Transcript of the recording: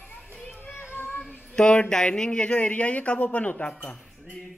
तो डाइनिंग ये जो एरिया है ये कब ओपन होता है आपका?